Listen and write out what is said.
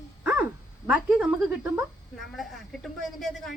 ആ, ബാക്കി നമുക്ക് കിട്ടുമ്പോ നമ്മൾ കിട്ടുമ്പോൾ ഇതിന്റെ അത്.